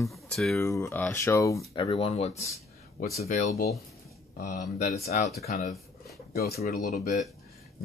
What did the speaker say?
To show everyone what's available, that it's out, to kind of go through it a little bit.